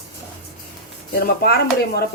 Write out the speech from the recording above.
இது நம்ம பாரம்பரிய முறை.